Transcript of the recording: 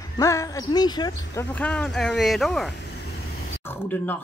Maar het miezert, dus we gaan er weer door. Goedenacht.